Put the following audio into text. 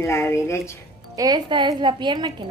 La derecha. Esta es la pierna que no.